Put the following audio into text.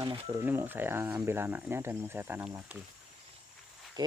Monstro ini mau saya ambil anaknya dan mau saya tanam lagi. Oke.